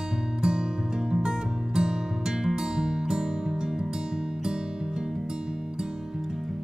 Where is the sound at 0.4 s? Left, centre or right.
Right.